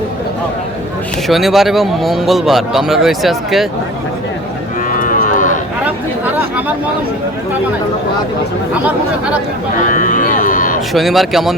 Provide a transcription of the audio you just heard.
শনিবার এবং মঙ্গলবার। তো আমরা রয়েছে আজকে শনিবার কেমন।